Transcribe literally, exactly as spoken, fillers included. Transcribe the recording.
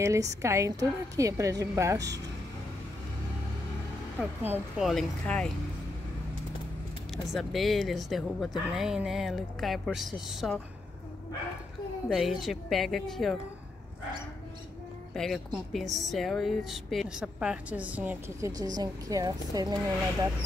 Eles caem tudo aqui para debaixo. Olha como o pólen cai. As abelhas derrubam também, né? Ele cai por si só. Daí a gente pega aqui, ó. Pega com o pincel e despeja essa partezinha aqui que dizem que é a feminina da